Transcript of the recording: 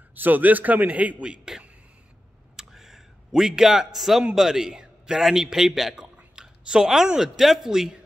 So this coming hate week, we got somebody that I need payback on. So I'm gonna definitely